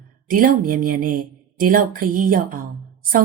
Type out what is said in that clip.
ဒီလောက်မြန်မြန်နဲ့ဒီလောက်ခရီးရောက်အောင်ဆောင်